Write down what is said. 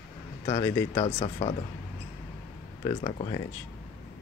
Tá ali deitado, safado, ó. Preso na corrente.